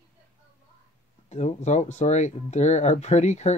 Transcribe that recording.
Oh, sorry. There are pretty